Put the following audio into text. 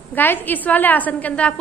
guys इस वाले आसन के अंदर आपको